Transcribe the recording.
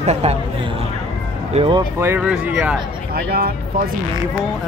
Yeah, what flavors you got? I got fuzzy navel.